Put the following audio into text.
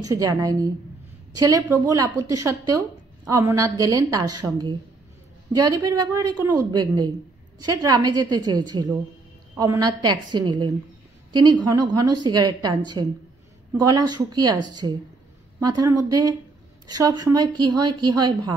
কিছু জানায়নি। ছেলের প্রবল আপত্তি সত্ত্বেও অমরনাথ গেলেন তার সঙ্গে। জয়দীপের ব্যবহারে কোনো উদ্বেগ নেই। সে ট্রামে যেতে চেয়েছিল। অমরনাথ ট্যাক্সি নিলেন। তিনি ঘন ঘন সিগারেট টানছেন, গলা শুকিয়ে আসছে। মাথার মধ্যে সব সময় কি হয় কি হয় ভাব।